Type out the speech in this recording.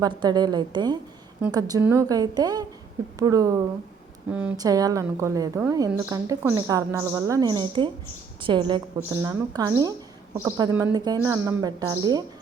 బర్త్డేలు అయితే. ఇంకా జున్నుకైతే ఇప్పుడు చేయాలనుకోలేదు, ఎందుకంటే కొన్ని కారణాల వల్ల నేనైతే చేయలేకపోతున్నాను. కానీ ఒక 10 మందికైనా అన్నం పెట్టాలి.